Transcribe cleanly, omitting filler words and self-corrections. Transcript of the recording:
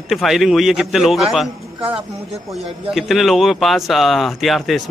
कितनी फायरिंग हुई है, कितने लोगों के पास? का अब मुझे कोई आइडिया। कितने लोगों के पास हथियार थे इसमें?